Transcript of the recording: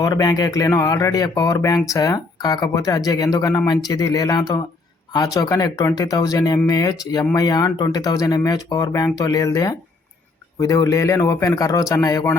Power bank एक लेनो। Already एक पावर बैंक छ, కాకపోతే అజ్జేక్ ఎందుకన్నా మంచిది లేలాతో ఆచోకన్ एक 20,000 mAh MI on 20,000 mAh power bank तो लेलदे। उदे लेलेन ओपन कर्रो चन्ना। एकोण।